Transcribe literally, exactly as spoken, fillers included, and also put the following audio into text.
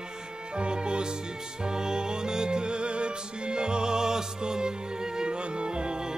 Κι όπως υψώνεται ψηλά στον ουρανό.